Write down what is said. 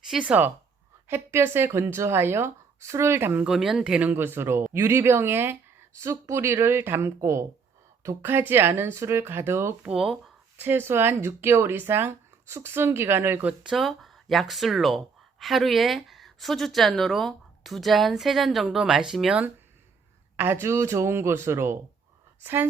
씻어 햇볕에 건조하여 술을 담그면 되는 것으로 유리병에 쑥뿌리를 담고 독하지 않은 술을 가득 부어 최소한 6개월 이상 숙성기간을 거쳐 약술로 하루에 소주잔으로 2잔, 3잔 정도 마시면 아주 좋은 것으로.